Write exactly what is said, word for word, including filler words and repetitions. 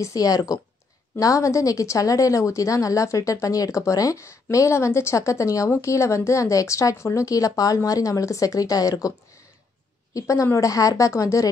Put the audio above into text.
ஈஸியாக இருக்கும். நான் வந்து இன்றைக்கி சல்லடையில் ஊற்றி தான் நல்லா ஃபில்டர் பண்ணி எடுக்க போகிறேன். மேலே வந்து சக்கை தனியாகவும் கீழே வந்து அந்த எக்ஸ்ட்ராக்ட் ஃபுல்லும் கீழே பால் மாதிரி நம்மளுக்கு செக்ரேட் ஆகிருக்கும். இப்போ நம்மளோட ஹேர் பேக் வந்து.